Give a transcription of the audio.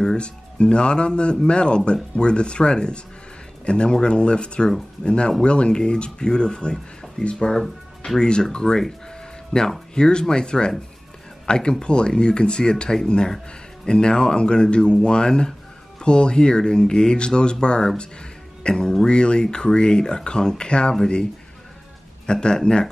Not on the metal, but where the thread is. And then we're going to lift through, and that will engage beautifully. These barb threes are great. Now, here's my thread. I can pull it and you can see it tighten there. And now I'm going to do one pull here to engage those barbs and really create a concavity at that neck.